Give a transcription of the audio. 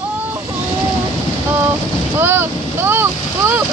Oh, oh, oh, oh.